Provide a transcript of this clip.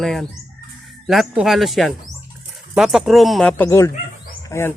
Na yan. Lahat po halos yan. Mapa chrome, mapa gold. Ayan.